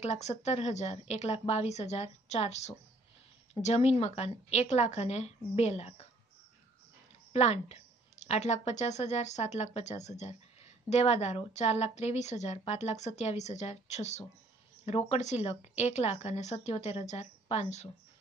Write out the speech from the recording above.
1,17,000, 1,22,400. જમીન મકાન 1 લાખ અને 2 લાખ. પ્લાન્ટ 8,50,000, 7,50,000. દેવાદારો 4,23,000, 5,27,600. રોકડ સિલક 1,77,500.